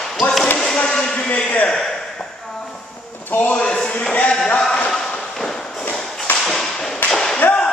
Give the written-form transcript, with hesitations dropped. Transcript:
What stage selection did you make there? Totally, let's do it again, yeah. Yeah!